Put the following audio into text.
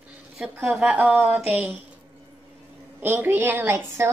To cover all the ingredient like so.